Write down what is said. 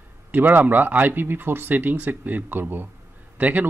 এবার আমরা IPv4 সেটিংসে ক্লিক করব। দেখেন।